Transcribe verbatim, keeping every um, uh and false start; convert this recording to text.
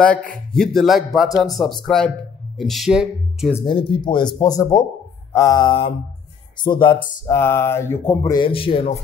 Like, hit the like button, subscribe, and share to as many people as possible, um, so that uh, your comprehension of